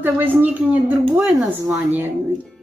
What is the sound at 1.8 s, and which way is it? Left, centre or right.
Speech, right.